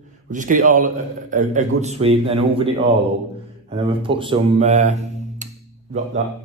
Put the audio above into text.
We just get it all a good sweep, then hoovered it all up, and then we've put some that.